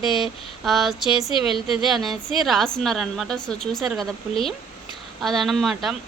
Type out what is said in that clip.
చేసి వెళ్తుంది అనేసి రాసున్నారనమాట. సో చూసారు కదా పులి అదనమాట.